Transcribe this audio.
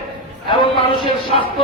এবং মানুষের স্বাস্থ্য।